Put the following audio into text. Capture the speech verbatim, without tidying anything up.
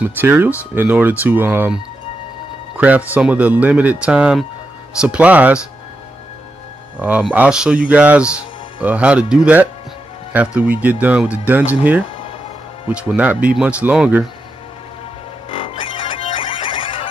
Materials in order to um, craft some of the limited time supplies. Um, I'll show you guys uh, how to do that after we get done with the dungeon here, which will not be much longer.